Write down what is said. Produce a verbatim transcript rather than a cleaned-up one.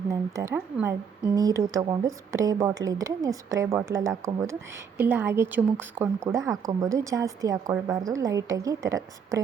ನಂತರ ಮ ನೀರು ತೊಗೊಂಡು ಸ್ಪ್ರೇ ಬಾಟ್ಲ್ ಇದ್ದರೆ ನೀವು ಸ್ಪ್ರೇ ಬಾಟ್ಲಲ್ಲಿ ಹಾಕ್ಕೊಬೋದು, ಇಲ್ಲ ಹಾಗೆ ಚುಮುಕ್ಸ್ಕೊಂಡು ಕೂಡ ಹಾಕ್ಕೊಬೋದು. ಜಾಸ್ತಿ ಹಾಕ್ಕೊಳ್ಬಾರ್ದು, ಲೈಟಾಗಿ ಈ ಥರ ಸ್ಪ್ರೇ.